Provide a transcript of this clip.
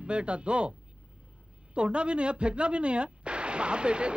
बेटा दो, तोड़ना भी नहीं है, फेंकना भी नहीं है। बाप बेटे।